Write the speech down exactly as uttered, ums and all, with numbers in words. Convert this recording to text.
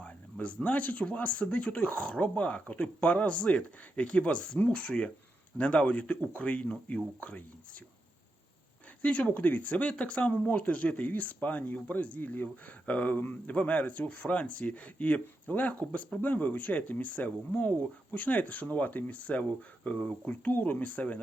Значить, у вас сидить отой хробак, отой паразит, який вас змушує ненавидіти Україну і українців. З іншого боку, дивіться, ви так само можете жити і в Іспанії, і в Бразилії, в Америці, у Франції, і легко, без проблем ви вивчаєте місцеву мову, починаєте шанувати місцеву культуру, місцевий